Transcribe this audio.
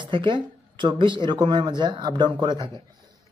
থেকে 24 এরকমের মাঝে আপ ডাউন করে থাকে।